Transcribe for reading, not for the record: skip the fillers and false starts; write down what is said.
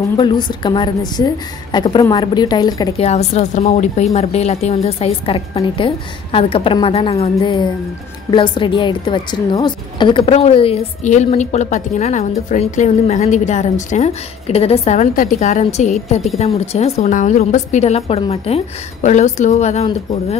ரொம்ப லூஸ் இருக்க மாதிரி இருந்துச்சு. அதுக்கப்புறம் மறுபடியும் டைலர் கடைக்கு அவசர அவசரமாக ஓடி போய் மறுபடியும் எல்லாத்தையும் வந்து சைஸ் கரெக்ட் பண்ணிவிட்டு அதுக்கப்புறமா தான் நாங்கள் வந்து ப்ளவுஸ் ரெடியாக எடுத்து வச்சுருந்தோம். அதுக்கப்புறம் ஒரு 7 மணி போல் பார்த்தீங்கன்னா நான் வந்து ஃப்ரண்ட்லேயே வந்து மெஹந்தி விட ஆரம்பிச்சிட்டேன். கிட்டத்தட்ட 7:30க்கு ஆரம்பித்து 8:30க்கு தான் முடித்தேன். ஸோ நான் வந்து ரொம்ப ஸ்பீடெல்லாம் போட மாட்டேன், ஓரளவு ஸ்லோவாக தான் வந்து போடுவேன்.